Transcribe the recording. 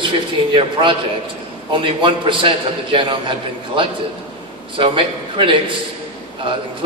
15-year project, only 1% of the genome had been collected. So critics, including